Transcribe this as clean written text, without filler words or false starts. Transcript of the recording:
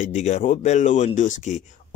Xidiga Robert Lewandowski.